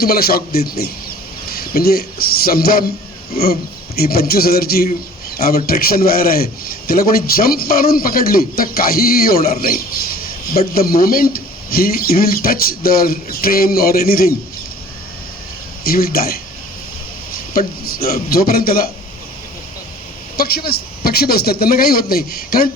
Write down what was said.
तुम्हाला शॉक देत नाही. म्हणजे समजा ही 25,000ची ट्रॅक्शन वायर आहे, त्याला कोणी जंप मारून पकडली तर काहीही होणार नाही. But the moment he will touch the train or anything, he will die. पण जोपर्यंत त्याला पक्षी बसतात, त्यांना काही होत नाही, कारण.